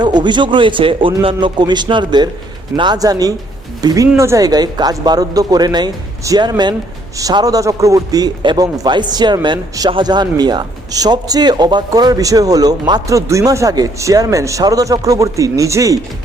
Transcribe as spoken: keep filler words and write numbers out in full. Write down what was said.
অভিযোগ রয়েছে, অন্যান্য কমিশনারদের না জানি বিভিন্ন জায়গায় কাজ বরাদ্দ করে নেয় চেয়ারম্যান সারদা চক্রবর্তী এবং ভাইস চেয়ারম্যান শাহজাহান মিয়া। সবচেয়ে অবাক করার বিষয় হলো, মাত্র দুই মাস আগে চেয়ারম্যান সারদা চক্রবর্তী নিজেই।